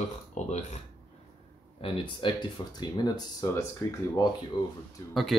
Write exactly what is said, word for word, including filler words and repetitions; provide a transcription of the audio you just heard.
Other, and it's active for three minutes. So let's quickly walk you over to. Okay.